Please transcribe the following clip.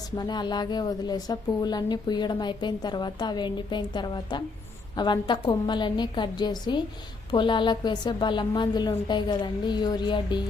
అని అలాగే వదిలేసా. పువ్వులన్నీ పూయడం అయిపోయిన తర్వాత, అవి ఎండిపోయిన తర్వాత అవంతా కొమ్మలన్నీ కట్ చేసి పొలాలకు వేసే బలం మందులు ఉంటాయి కదండి, యూరియా,